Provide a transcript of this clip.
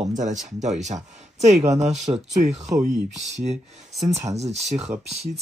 我们再来强调一下，这个呢是最后一批生产日期和批。